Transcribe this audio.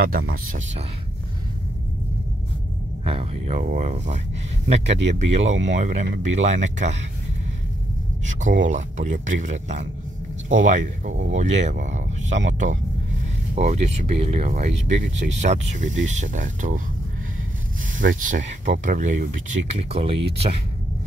Zgradama sa evo i ovo je ovaj. Nekad je bila u moje vreme, bila je neka škola poljoprivredna, ovo lijevo, samo to ovdje su bili izbjeglice i sad su, vidi se da je to, već se popravljaju bicikli, kolica.